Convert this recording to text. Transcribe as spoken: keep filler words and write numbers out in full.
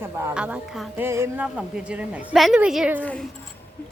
Avokado. E, Emine ablam beceremez. Ben de beceremiyorum.